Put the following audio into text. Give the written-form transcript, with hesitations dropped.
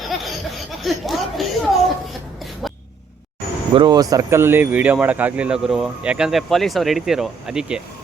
ಗುರು, ಸರ್ಕಲಲ್ಲಿ video ಮಾಡೋಕ್ಕಾಗಲಿಲ್ಲ ಗುರು, ಯಾಕಂದರೆ police ಅವ್ರು ಹಿಡಿತಿರೋ ಅದಕ್ಕೆ.